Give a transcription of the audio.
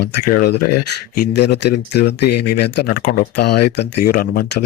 ಅಂತ ಕೇಳಿದ್ರೆ ಹಿಂದೆನೂ ತಿರುಗ್ತಿರುವಂತೆ ಏನಿದೆ ಅಂತ ನಡ್ಕೊಂಡು ಹೋಗ್ತಾ ಇತ್ತಂತೆ. ಇವ್ರು ಹನುಮಂತ.